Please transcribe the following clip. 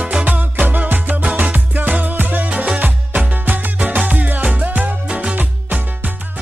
Come on, come on, come on, come on, baby. You see, I love you.